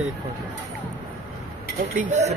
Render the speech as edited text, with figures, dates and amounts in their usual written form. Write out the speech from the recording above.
Kâo đih.